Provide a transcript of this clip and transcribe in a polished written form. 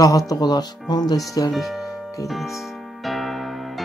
Rahatlıq olar. Onu da istərdik qeyd edəsiniz.